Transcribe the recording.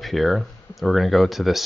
Here, we're going to go to the